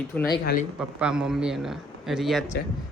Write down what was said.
મીઠું નહીં, ખાલી પપ્પા, મમ્મી અને રિયા જ છે.